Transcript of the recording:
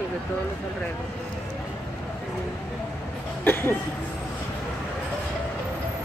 De todos los alrededores.